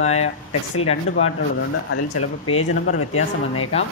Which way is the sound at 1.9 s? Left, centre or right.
Left.